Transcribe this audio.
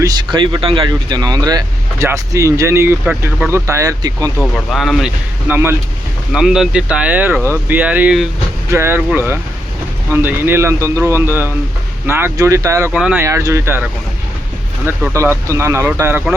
ಉಳಿಸಿ ಕೈ ಬಿಟ್ಟಂಗೆ ಗಾಡಿ ಹೊಡಿತೇವೆ ನಾವು. ಅಂದರೆ ಜಾಸ್ತಿ ಇಂಜನಿಗೆ ಪೆಟ್ಟು ಇರಬಾರ್ದು, ಟಯರ್ ತಿಕ್ಕೊಂತ ಹೋಗ್ಬಾರ್ದು. ಆ ನಮೂನಿ ನಮ್ಮಲ್ಲಿ ನಮ್ದಂತಿ ಟಯರು BRE ಟಯರ್ಗಳು ಒಂದು ಏನಿಲ್ಲ ಅಂತಂದ್ರು ಒಂದು ನಾಲ್ಕು ಜೋಡಿ ಟೈರ್ ಹಾಕೊಂಡ, ನಾ ಎರಡು ಜೋಡಿ ಟೈರ್ ಹಾಕೊಂಡ. ಅಂದರೆ ಟೋಟಲ್ 10, ನಾನು 40 ಟೈರ್ ಹಾಕೊಂಡ.